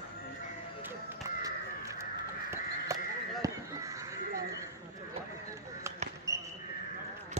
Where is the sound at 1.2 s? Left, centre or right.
Centre.